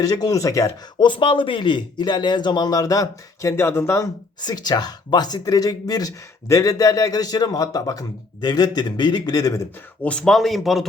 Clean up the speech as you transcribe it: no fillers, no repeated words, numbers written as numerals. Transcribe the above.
Olursak eğer Osmanlı Beyliği ilerleyen zamanlarda kendi adından sıkça bahsettirecek bir devlet değerli arkadaşlarım. Hatta bakın devlet dedim, beylik bile demedim. Osmanlı İmparatorluğu.